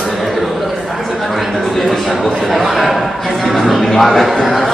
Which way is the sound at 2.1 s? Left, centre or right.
Centre.